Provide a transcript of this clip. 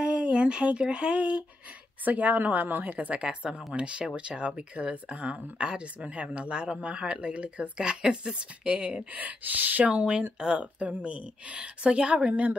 Hey, and hey girl, hey. So y'all know I'm on here because I got something I want to share with y'all because I just been having a lot on my heart lately because God has just been showing up for me. So y'all remember